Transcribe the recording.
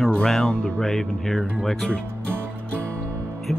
Around the Raven here in Wexford, it